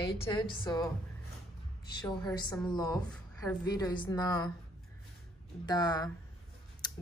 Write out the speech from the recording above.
So show her some love. Her video is not that.